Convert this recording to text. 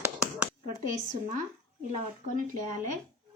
రొట్టె వేస్తున్నా. ఇలా పట్టుకొని ఇట్లా వేయాలి.